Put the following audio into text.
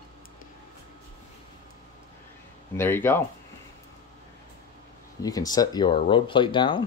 And there you go. You can set your road plate down.